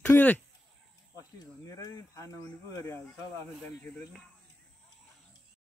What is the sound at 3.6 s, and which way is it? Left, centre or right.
Speech, centre.